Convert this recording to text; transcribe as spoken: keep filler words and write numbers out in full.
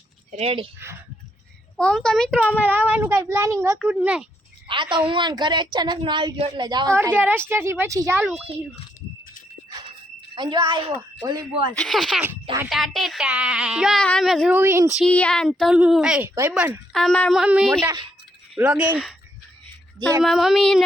Ready. આમ તો મિત્રો, અમારે આવવાનું કઈ પ્લાનિંગ હતું જ નહીં. આ તો હું આન ઘરે અચાનક નો આવી ગયો એટલે જવાનું. અડધે રસ્તેથી પછી ચાલુ કર્યું. અને જો આવ્યો વોલીબોલ, ટાટા ટેટા. જો આ અમે ધ્રુવીન, શિયાન, તનુ. એ ભાઈબંધ. આ મારા મમ્મી. મોટા વ્લોગિંગ. આ મારા મમ્મી.